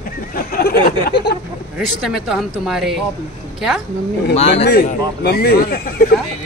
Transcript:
रिश्ते में तो हम तुम्हारे क्या? Mummy mummy.